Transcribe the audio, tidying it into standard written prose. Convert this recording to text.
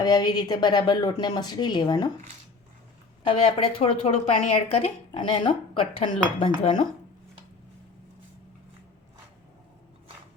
હવે આવી રીતે બરાબર લોટને મસળી લેવાનો. હવે આપણે થોડું થોડું પાણી એડ કરી અને એનો કઠણ લોટ બાંધવાનો.